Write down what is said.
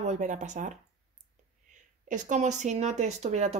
Volver a pasar. Es como si no te estuviera